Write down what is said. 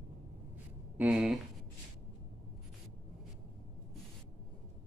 Mhm.